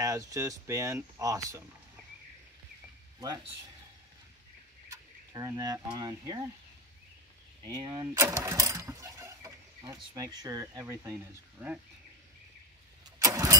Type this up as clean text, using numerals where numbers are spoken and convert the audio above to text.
Has just been awesome. Let's turn that on here and let's make sure everything is correct.